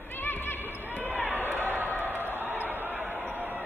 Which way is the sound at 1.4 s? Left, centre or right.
Left.